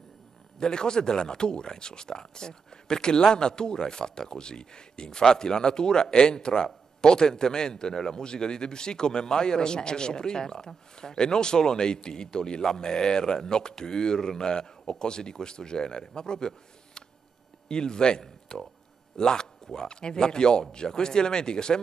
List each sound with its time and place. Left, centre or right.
0.6 s a man's voice: centre
16.2 s a sound: centre
17.6 s speech: centre